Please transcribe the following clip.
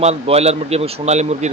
Broiler মুরগি এবং সোনালী মুরগির।